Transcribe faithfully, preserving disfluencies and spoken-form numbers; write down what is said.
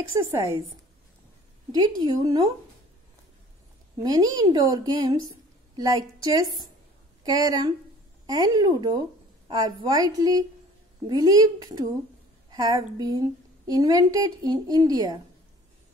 Exercise. Did you know? Many indoor games like chess, carom and ludo are widely believed to have been invented in India.